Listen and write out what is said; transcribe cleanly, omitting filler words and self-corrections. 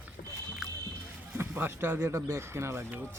5 টাকা দিয়ে একটা ব্যাগ কেনা লাগবে, বুঝছো?